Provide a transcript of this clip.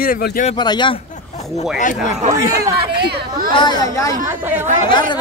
Mire, volteame para allá. Ay, ay, ay.